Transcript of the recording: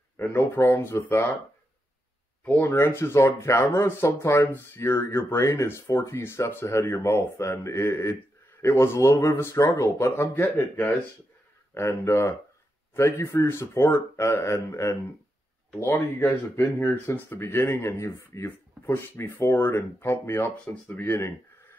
And no problems with that. Pulling wrenches on camera, sometimes your brain is 14 steps ahead of your mouth, and it was a little bit of a struggle, but I'm getting it, guys. And thank you for your support, and a lot of you guys have been here since the beginning, and you've pushed me forward and pumped me up since the beginning.